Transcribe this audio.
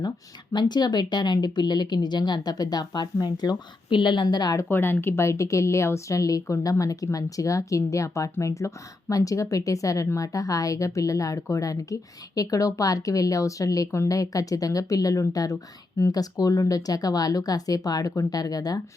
మంచిగా పెట్టారండి పిల్లలకి. నిజంగా అంత పెద్ద అపార్ట్మెంట్లో పిల్లలందరూ ఆడుకోవడానికి బయటికి వెళ్ళే అవసరం లేకుండా మనకి మంచిగా కిందే అపార్ట్మెంట్లో మంచిగా పెట్టేశారనమాట. హాయిగా పిల్లలు ఆడుకోవడానికి ఎక్కడో పార్క్కి వెళ్ళే అవసరం లేకుండా ఖచ్చితంగా పిల్లలు ఉంటారు. ఇంకా స్కూల్ నుండి వచ్చాక వాళ్ళు కాసేపు ఆడుకుంటారు కదా.